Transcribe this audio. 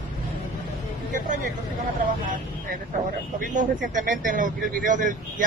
¿En qué proyectos iban a trabajar ustedes ahora? Lo vimos recientemente en el video del